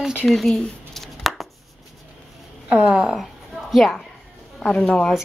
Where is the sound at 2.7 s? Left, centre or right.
Centre.